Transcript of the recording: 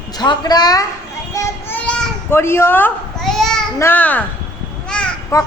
ঝগড়া করিও না।